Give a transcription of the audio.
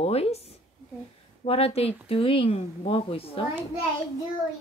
Boys? What are they doing? 뭐 하고 있어? What are they doing?